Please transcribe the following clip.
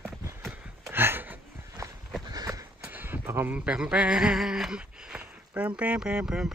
Bum, bam, bam. Bam, bam, bam, bam.